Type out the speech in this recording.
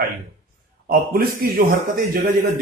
आई हो। और पुलिस की जो हरकतें जगह जगह।